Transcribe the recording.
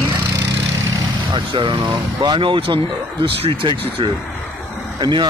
Actually, I don't know. But I know it's on this street takes you to it. And near